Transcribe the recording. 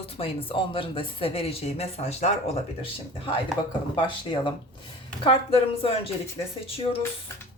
Unutmayınız, onların da size vereceği mesajlar olabilir şimdi. Haydi bakalım başlayalım. Kartlarımızı öncelikle seçiyoruz.